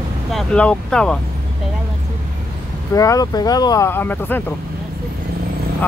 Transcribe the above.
La octava. Pegado al sur. Pegado a Metrocentro.